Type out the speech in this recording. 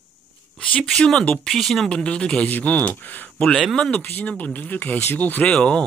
CPU만 높이시는 분들도 계시고 뭐 램만 높이시는 분들도 계시고 그래요.